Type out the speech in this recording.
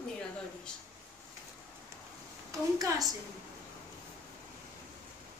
Migratoris. Com cacen?